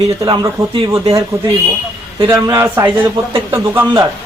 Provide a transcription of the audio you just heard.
তাহলে আমরা ক্ষতি হইব, দেহের ক্ষতি হইব। তো এটা আমরা চাই যে প্রত্যেকটা দোকানদার।